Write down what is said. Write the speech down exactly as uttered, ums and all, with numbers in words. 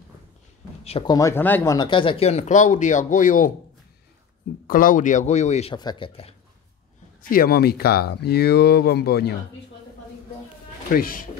És akkor majd, ha megvannak ezek, jön Claudia golyó, Claudia golyó és a fekete. Szia, mamikám! Jó van, banya. Friss volt a padikban. Friss.